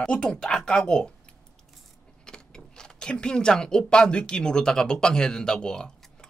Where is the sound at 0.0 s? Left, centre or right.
Centre.